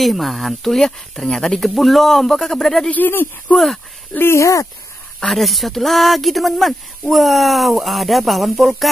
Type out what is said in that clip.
Ih, mantul ya. Ternyata di kebun lombok kakak berada di sini. Wah, lihat. Ada sesuatu lagi teman-teman. Wow, ada balon polka.